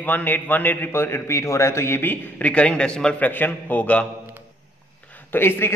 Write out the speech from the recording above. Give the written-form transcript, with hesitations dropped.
18 18 repeat हो रहा है, तो ये भी recurring decimal fraction होगा। तो इस तरीके।